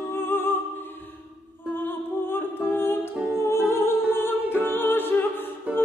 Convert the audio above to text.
Apportant au langage.